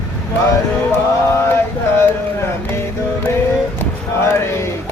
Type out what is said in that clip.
வருவாய் தருணம் இதுவே. அழை.